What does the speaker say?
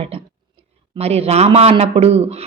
మరి రామ అన్నప్పుడు.